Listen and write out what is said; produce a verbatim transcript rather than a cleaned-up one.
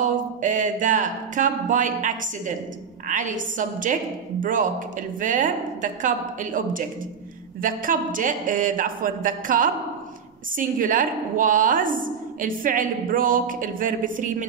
Of uh, the cup by accident. علي subject، broke ال verb، the cup ال object. The cup uh, عفوا، the cup singular، was الفعل، broke ال verb ثلاثة من.